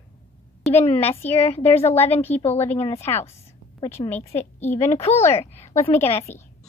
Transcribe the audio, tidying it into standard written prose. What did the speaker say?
Even messier, there's 11 people living in this house, which makes it even cooler. Let's make it messy.